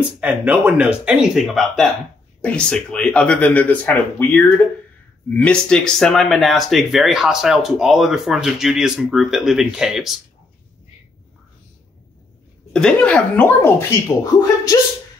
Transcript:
And no one knows anything about them, basically, other than they're this kind of weird, mystic, semi-monastic, very hostile to all other forms of Judaism group that live in caves. Then you have normal people who have just